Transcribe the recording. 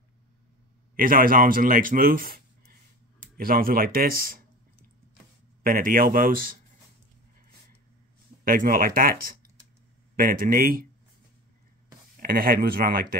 Here's how his arms and legs move. His arms move like this. Bend at the elbows. Legs move out like that. Bend at the knee. And the head moves around like this.